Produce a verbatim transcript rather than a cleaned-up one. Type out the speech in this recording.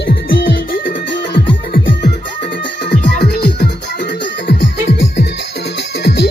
J.